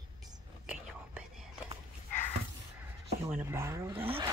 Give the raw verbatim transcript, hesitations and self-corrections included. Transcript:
Can you open it? You wanna borrow that?